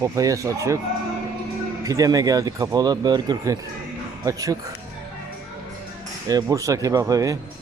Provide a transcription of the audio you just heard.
Popeyes açık. Pideme geldi kapalı. Burger King açık. Bursa Kebap Evi.